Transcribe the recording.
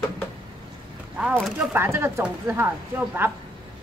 然后我们就把这个种子哈，就把它。